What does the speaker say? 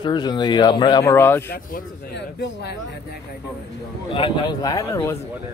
And the Mirage. That's what's his name? Yeah, Bill Lattin had that guy do it. That was Lattin or was it?